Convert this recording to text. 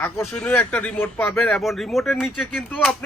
আকর্ষণীয় একটা রিমোট পাবেন এবং রিমোটের নিচে কিন্তু আপনি।